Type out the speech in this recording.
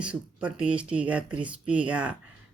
Super టేస్టీగా, క్రిస్పీగా.